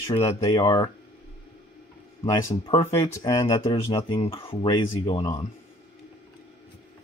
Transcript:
Sure that they are nice and perfect and that there's nothing crazy going on.